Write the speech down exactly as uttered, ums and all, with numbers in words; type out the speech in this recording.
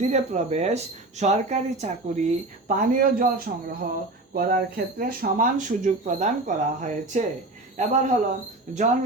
মন্দিরে প্রবেশ, সরকারি চাকুরি, পানীয় জল সংগ্রহ করার ক্ষেত্রে সমান সুযোগ প্রদান করা হয়েছে। এবার হলো জন।